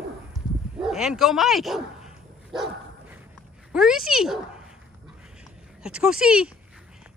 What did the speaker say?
And go Mike. Where is he? Let's go see.